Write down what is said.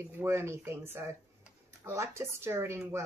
Wormy thing, so I like to stir it in well.